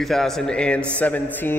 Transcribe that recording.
2017.